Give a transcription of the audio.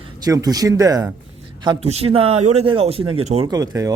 지금 2시인데 한 2시나 요래 돼가 오시는 게 좋을 것 같아요.